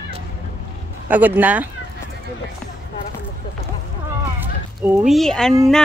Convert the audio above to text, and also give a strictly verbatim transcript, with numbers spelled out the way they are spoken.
Pagod na? Uwian na.